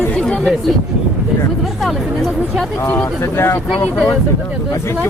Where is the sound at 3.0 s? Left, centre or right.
Left.